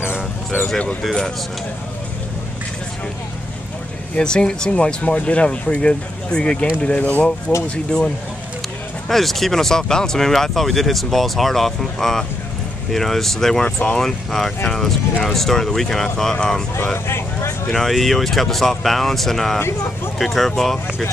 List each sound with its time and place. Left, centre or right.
4.1 s speech: centre
9.1 s speech: centre
17.1 s vehicle: left
17.7 s speech: centre